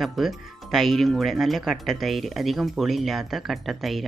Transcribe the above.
Cup തൈരും കൂടെ, നല്ല കട്ട തൈര്, അധികം പുളിയില്ലാത്ത കട്ട തൈര്.